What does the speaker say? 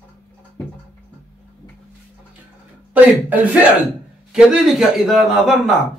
طيب الفعل كذلك إذا نظرنا.